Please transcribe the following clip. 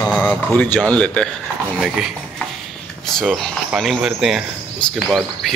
पूरी जान लेता है मम्मी की। सो पानी भरते हैं, उसके बाद फिर।